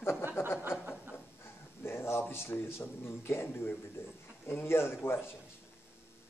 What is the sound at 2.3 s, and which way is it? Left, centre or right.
A man's voice, left.